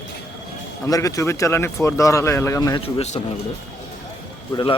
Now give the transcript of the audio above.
అందరికీ చూపించాలని 4 ద్వారాలు ఎలాగన్నాయో చూపిస్తున్నాను. ఇప్పుడు ఇలా.